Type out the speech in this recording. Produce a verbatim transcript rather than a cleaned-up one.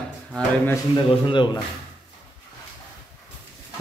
আর এই মেশিনটা ঘষণ যাবো না।